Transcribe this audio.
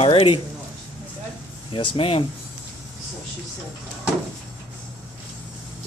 Alrighty. Good? Yes, ma'am. So she said.